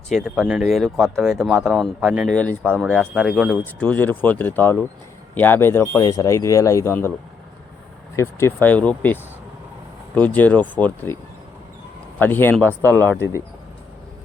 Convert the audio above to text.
అయితే 12,000, కొత్తవి అయితే మాత్రం 12,000 నుంచి 13 వేస్తున్నారు. ఇదిగోండి, 2043 తాలు 55 రూపాయలు వేశారు. 5,500, 55 రూపీస్ 2043, 15 బస్తాలు లాట్ ఇది.